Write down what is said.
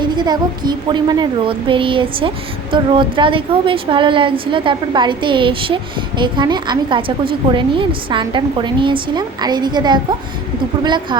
এদিকে দেখো কী পরিমাণে রোদ বেরিয়েছে, তো রোদটা দেখেও বেশ ভালো লাগছিলো। তারপর বাড়িতে এসে এখানে আমি কাচাকুচি করে নিয়ে স্নান টান করে নিয়েছিলাম। আর এদিকে দেখো দুপুরবেলা খাওয়া।